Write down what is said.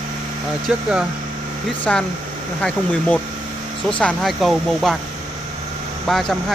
Chiếc Nissan 2011 số sàn 2 cầu màu bạc 320.